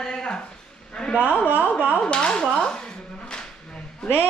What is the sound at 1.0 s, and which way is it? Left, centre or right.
Speech, centre.